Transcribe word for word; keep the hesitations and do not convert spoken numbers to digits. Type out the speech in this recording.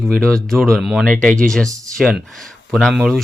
Video जोडून monetisation पुन्हा मिळू.